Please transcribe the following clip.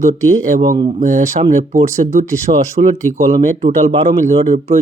2টি এবং সামনে পোর্সের 2টি সহ 16টি কলমে টোটাল 12 মিলি রডের প্রয়োজন।